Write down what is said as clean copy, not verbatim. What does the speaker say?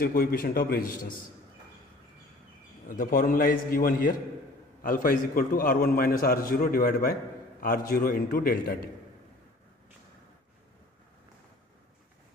Coefficient of resistance. The formula is given here. Alpha is equal to R1 minus R0 divided by R0 into delta T.